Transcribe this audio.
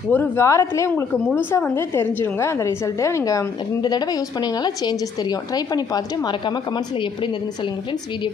ஒரு வாரத்திலே உங்களுக்கு முழுசாக வந்து தெரிஞ்சிருங்க அந்த ரிசல்ட்டு. நீங்கள் 2 தடவை யூஸ் பண்ணிங்கனால சேஞ்சஸ் தெரியும். ட்ரை பண்ணி பார்த்துட்டு மறக்காமல் கமெண்ட்ஸில் எப்படி இருந்ததுன்னு சொல்லுங்கள் ஃப்ரெண்ட்ஸ். வீடியோ.